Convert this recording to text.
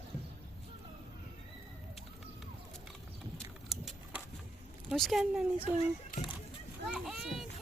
Hoş geldin anneciğim.